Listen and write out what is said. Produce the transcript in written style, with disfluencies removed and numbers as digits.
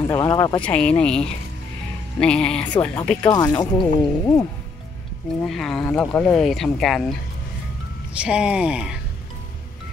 แต่ว่าเราก็ใช้ใน สวนเราไปก่อน โอ้โห นี่นะคะ เราก็เลยทำการ แช่